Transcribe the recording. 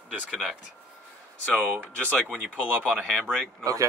Disconnect. So just like when you pull up on a handbrake, normally.